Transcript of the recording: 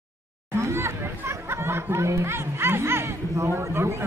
Op lijn 4 zal Job.